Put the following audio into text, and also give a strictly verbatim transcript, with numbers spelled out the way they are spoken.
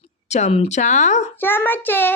चमचा. चमचे.